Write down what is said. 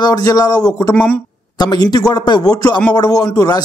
జిల్లాలో ఓ కుటుంబం తమ ఇంటి గోడపై ఓట్లు అమ్మబడవు అంటూ రాసి.